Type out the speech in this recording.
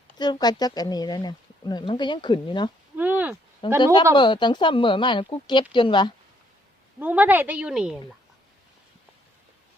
เริ่มกัดจักอันนี้แล้วเนี่ยหน่อยมันก็ยังขึ้นอยู่เนาะ อืม ตั้งแต่ซัมเมอร์ตั้งซัมเมอร์มาเนี่ยกูเก็บจนวะ หนูมาได้แต่อยู่นี่ล่ะ